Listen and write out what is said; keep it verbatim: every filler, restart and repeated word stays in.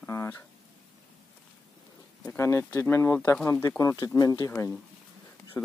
আর এখানে ট্রিটমেন্ট বলতে এখন অবধি কোনো ট্রিটমেন্টই হয়নি। শুধু।